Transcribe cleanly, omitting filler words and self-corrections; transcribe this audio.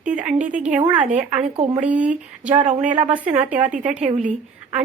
ती अंडी ती घेऊन आले आणि कोंबडी जेव्हा रवणेला बसते ना तेव्हा तिथे ठेवली. आणि.